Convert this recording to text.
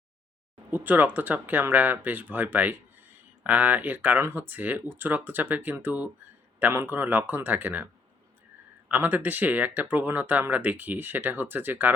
উচ্চ রক্তচাপকে আমরা বেশ ভয় পাই। এর কারণ হচ্ছে উচ্চ রক্তচাপের কিন্তু তেমন কোনো লক্ষণ থাকে না। আমাদের দেশে একটা প্রবণতা আমরা দেখি, সেটা হচ্ছে যে কারো।